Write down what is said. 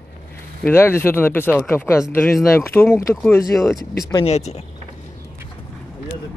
Видали, здесь кто-то написал «Кавказ». Даже не знаю, кто мог такое сделать, без понятия.